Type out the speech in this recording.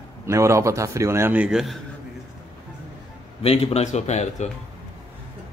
Na Europa tá frio, né, amiga? Vem aqui pra nós pra perto.